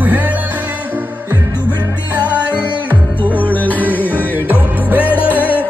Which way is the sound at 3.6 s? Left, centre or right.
Left.